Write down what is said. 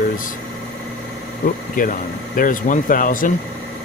Oh, get on it. There's 1,000.